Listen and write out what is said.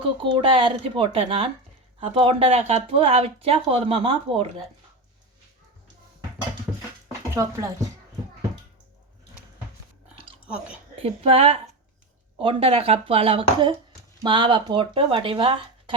கூட அரிசி போட்டேன் நான். அப்போ 1.5 கப்பு அவிச்சா கோதுமை போடுறேன். டோப்பில் வச்சு. ஓகே. இப்போ 1.5 கப்பு அளவுக்கு மாவை போட்டு வடிவாக.